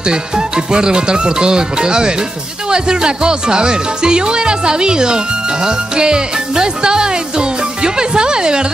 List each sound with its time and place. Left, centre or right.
0.0 s speech: right